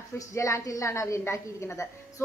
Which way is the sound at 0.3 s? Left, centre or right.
Left.